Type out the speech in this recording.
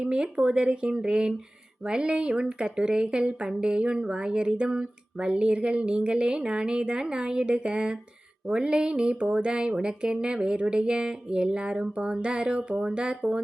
மேற் போதருகின்றேன். வல்லையுன் கட்டுரைகள் பண்டேயுன் வாயறிதும் வல்லீர்கள் நீங்களே நானேதான் நாயிடுக. ஒல்லை நீ போதாய் உனக்கென்ன வேறுடைய எல்லாரும் போந்தாரோ போந்தார்.